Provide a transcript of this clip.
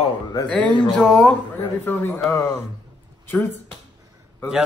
Angel. We're gonna be filming Truth. Yeah.